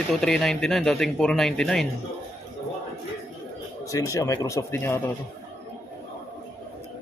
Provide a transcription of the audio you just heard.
Ito 399, dating 499. Sale siya, Microsoft din yata ito.